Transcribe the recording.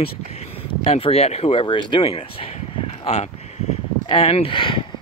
And forget whoever is doing this. And